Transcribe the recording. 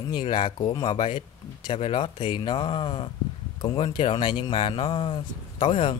Như là của M3X Travelot thì nó cũng có chế độ này nhưng mà nó tối hơn.